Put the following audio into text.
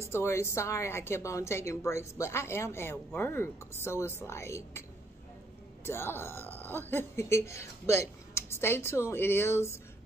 Story. Sorry I kept on taking breaks, but I am at work, so it's like, duh. But stay tuned. It is.